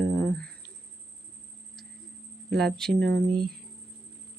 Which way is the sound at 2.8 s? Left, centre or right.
Centre.